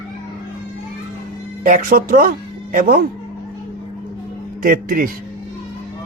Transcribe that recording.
117 এবং 33।